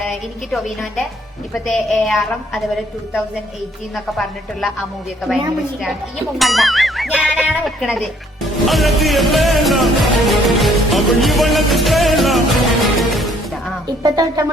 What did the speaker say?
എനിക്ക് ടൊവിനോന്റെ ഇപ്പത്തെ ARM, അതുപോലെ 2018 എന്നൊക്കെ പറഞ്ഞിട്ടുള്ള ആ മൂവിയൊക്കെ ഭയങ്കര ഇഷ്ടമാണ്. ഈ മുങ്ങണ്ട, ഞാനാണ് മുക്കണത്. ആ. ഇപ്പത്തെ.